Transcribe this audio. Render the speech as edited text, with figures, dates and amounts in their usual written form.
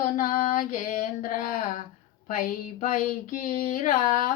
నాగేంద్ర పై పైకి.